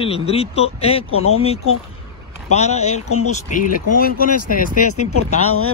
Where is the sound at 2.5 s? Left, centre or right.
Left.